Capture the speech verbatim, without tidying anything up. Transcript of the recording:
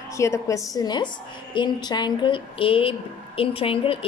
Here the question is, in triangle A, in triangle.